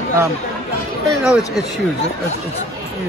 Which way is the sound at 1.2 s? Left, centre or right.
Centre.